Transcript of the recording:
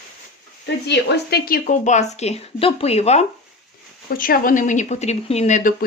Тоді ось такі ковбаски до пива. Хоча вони мені потрібні не до пива.